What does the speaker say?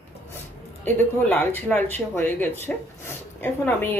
এই দেখো লালচে লালচে হয়ে গেছে। এখন আমি